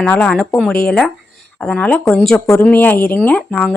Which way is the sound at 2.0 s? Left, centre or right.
Centre.